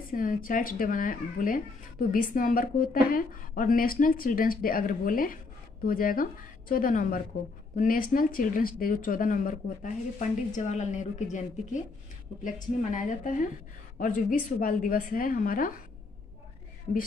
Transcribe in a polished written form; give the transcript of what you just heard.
Child's day मनाए बोले तो 20 नवंबर को होता है। और national children's day अगर बोले तो हो जाएगा 14 नवंबर को। तो national children's day जो 14 नवंबर को होता है, ये पंडित जवाहरलाल नेहरू की जयंती के उपलक्ष्य में मनाया जाता है। और जो विश्व बाल दिवस है हमारा 20।